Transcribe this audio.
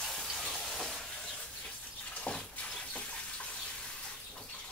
(no speech)